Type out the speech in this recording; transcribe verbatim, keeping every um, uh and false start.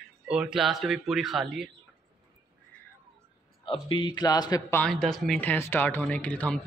और क्लास भी अभी पूरी खाली है। अभी क्लास में पाँच दस मिनट हैं स्टार्ट होने के लिए, तो हम।